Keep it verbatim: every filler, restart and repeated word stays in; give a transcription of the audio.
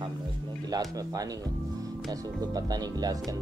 सामने उसमें गिलास में पानी है, ऐसे को पता नहीं गिलास के अंदर।